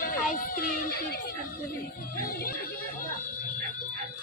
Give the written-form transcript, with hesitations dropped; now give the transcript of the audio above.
Ice cream, chips, Kurkure.